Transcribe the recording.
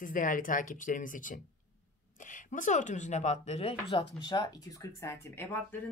Siz değerli takipçilerimiz için. Masa örtümüzün ebatları 160'a 240 santim ebatlarında.